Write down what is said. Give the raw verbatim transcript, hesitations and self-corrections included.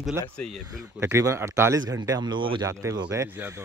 ऐसे ही है बिल्कुल। तकरीबन अड़तालीस घंटे हम लोगों को जागते हुए हो गए।